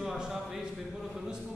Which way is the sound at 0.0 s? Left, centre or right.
Centre.